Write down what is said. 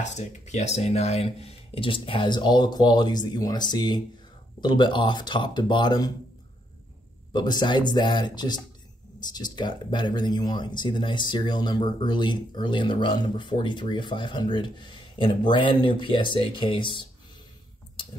PSA 9. It just has all the qualities that you want to see. A little bit off top to bottom, but besides that, it's just got about everything you want. You can see the nice serial number early in the run, number 43 of 500, in a brand new PSA case. And